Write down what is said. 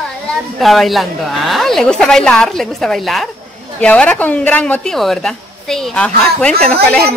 Está bailando. Ah, le gusta bailar, le gusta bailar. Y ahora con un gran motivo, ¿verdad? Sí. Ajá, cuéntenos cuál es el